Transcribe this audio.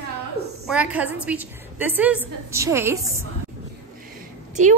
We're at Cousins Beach. This is Chase. Do you